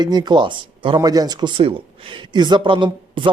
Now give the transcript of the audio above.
Клас, громадянську силу. І.